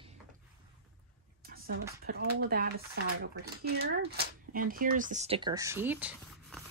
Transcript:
So let's put all of that aside over here. And here's the sticker sheet.